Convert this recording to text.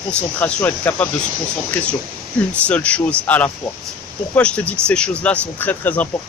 Concentration, être capable de se concentrer sur une seule chose à la fois. Pourquoi je te dis que ces choses-là sont très très importantes?